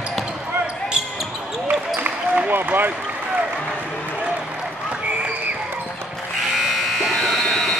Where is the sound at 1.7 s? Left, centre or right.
Right.